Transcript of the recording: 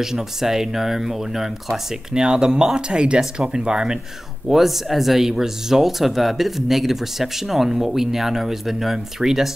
Of, say, GNOME or GNOME Classic. Now, the MATE desktop environment was as a result of a bit of negative reception on what we now know as the GNOME 3 desktop.